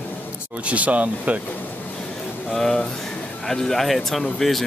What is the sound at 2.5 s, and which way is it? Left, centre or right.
Speech, centre.